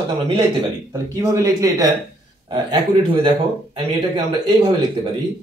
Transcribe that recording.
সাথে আমরা মিলাইতে পারি। তাহলে কিভাবে লিখলে এটা অ্যাকুরেট হবে দেখো, আমি এটাকে আমরা এইভাবে লিখতে পারি।